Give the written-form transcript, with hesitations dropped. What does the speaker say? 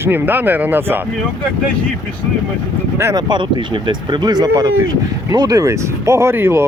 Тижнів, да, наверное, назад. Як дожді пішли, ми ще це Наверное, пару тижнів десь, приблизно пару тижнів. Ну дивись, погоріло.